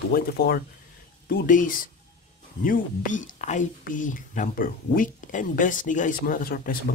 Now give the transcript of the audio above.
24, 2 days, new VIP number. Weekend best ni guys, mga kasurpresa.